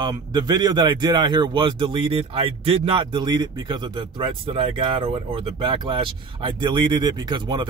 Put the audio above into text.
The video that I did out here was deleted. I did not delete it because of the threats that I got or the backlash. I deleted it because one of the